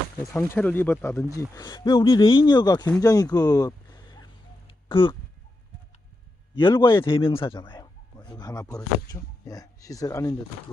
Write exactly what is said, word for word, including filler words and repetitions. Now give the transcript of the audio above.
상처를 입었다든지. 왜 우리 레이니어가 굉장히 그, 그 열과의 대명사잖아요. 어, 이거 하나 벌어졌죠. 예, 시설 아닌데도.